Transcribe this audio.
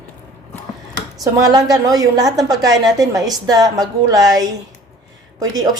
So mga langga, no, yung lahat ng pagkain natin, maisda, magulay, pwede.